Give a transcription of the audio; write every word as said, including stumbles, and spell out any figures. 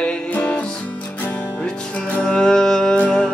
Return.